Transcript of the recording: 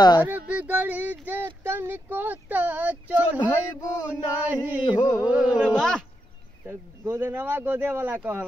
अरे बिगड़ी जे तनिको ता चढ़ैबू नहीं हो। अरे वाह, तो गोदनवा गोदे वाला कहल।